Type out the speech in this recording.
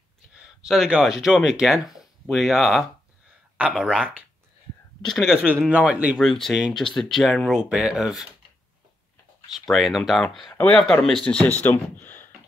So the guys, you join me again. We are at my rack. I'm just going to go through the nightly routine, just the general bit of spraying them down. And we have got a misting system.